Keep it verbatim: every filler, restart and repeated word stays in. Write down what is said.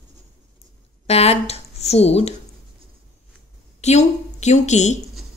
Packed food. क्यों? क्योंकि।